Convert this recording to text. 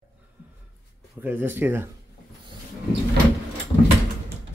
Okay, just get.